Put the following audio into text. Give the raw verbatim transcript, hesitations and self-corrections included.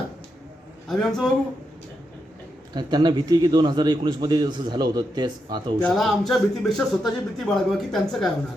आम्ही आमचं बघू. कारण त्यांना भीती आहे की दोन हजार एकोणीसमध्ये जसं झालं होतं तेच आता होऊ शकतं. त्याला आमच्या भीतीपेक्षा स्वतःची भीती बाळगवा की त्यांचं काय होणार.